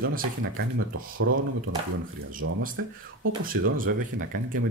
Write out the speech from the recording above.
Ποσειδώνας έχει να κάνει με το χρόνο με τον οποίο χρειαζόμαστε. Ο Ποσειδώνας βέβαια έχει να κάνει και με